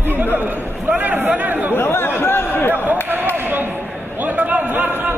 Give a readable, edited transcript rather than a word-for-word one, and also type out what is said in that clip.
Давай.